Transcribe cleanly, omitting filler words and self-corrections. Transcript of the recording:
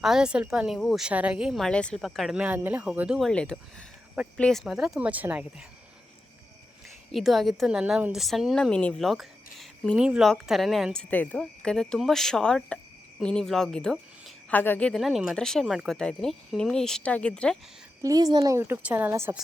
ಆದರೆ ಸ್ವಲ್ಪ ನೀವು ಹುಷಾರಾಗಿ ಮಳೆ ಸ್ವಲ್ಪ ಕಡಿಮೆ ಆದಮೇಲೆ ಹೋಗೋದು ಒಳ್ಳೆಯದು. ಬಟ್ ಪ್ಲೇಸ್ ಮಾತ್ರ ತುಂಬ ಚೆನ್ನಾಗಿದೆ. ಇದು ಆಗಿತ್ತು ನನ್ನ ಒಂದು ಸಣ್ಣ mini vlog. Mini vlog ಥರನೇ ಅನಿಸುತ್ತೆ ಇದು, ಯಾಕಂದರೆ ತುಂಬ short mini vlog ಇದು. ಹಾಗಾಗಿ ಇದನ್ನು ನಿಮ್ಮ ಹತ್ರ ಶೇರ್ ಮಾಡ್ಕೋತಾ ಇದ್ದೀನಿ. ನಿಮಗೆ ಇಷ್ಟ ಆಗಿದ್ದರೆ ಪ್ಲೀಸ್ ನನ್ನ ಯೂಟ್ಯೂಬ್ ಚಾನಲ್ನ.